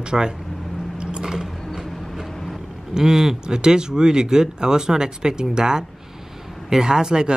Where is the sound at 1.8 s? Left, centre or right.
Centre.